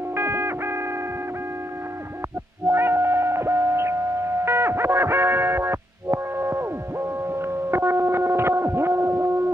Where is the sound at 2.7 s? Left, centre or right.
Right.